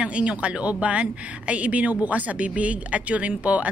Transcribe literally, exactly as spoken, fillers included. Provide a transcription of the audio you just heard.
Ng inyong kalooban ay ibinubuka sa bibig at yun rin po ang